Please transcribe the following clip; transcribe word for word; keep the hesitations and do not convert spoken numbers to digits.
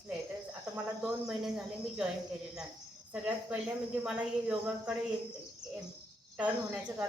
तर आता मला दोन महिने झाले मी जॉईन केलेलं आहे. सगळ्यात पहिले म्हणजे मला हे योगाकडे एक टर्न होण्याचं कारण.